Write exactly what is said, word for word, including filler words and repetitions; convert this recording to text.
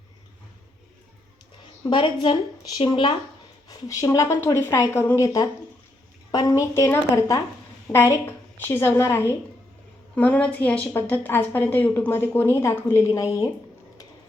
बरेच जण शिमला शिमला पण थोडी फ्राय करून घेतात, पण मी ते न करता डायरेक्ट शिजवणार आहे. म्हणूनच ही अशी पद्धत आजपर्यंत यूट्यूबमध्ये कोणीही दाखवलेली नाही आहे.